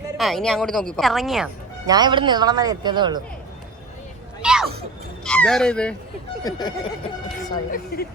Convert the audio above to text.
ആ, ഇനി അങ്ങോട്ട് നോക്കിക്കോ. ഇറങ്ങിയാ ഞാൻ ഇവിടുന്ന് ഇവിടം വരെ എത്തിയതേ ഉള്ളൂ. ഇതാരാ ഇത്? സോറി.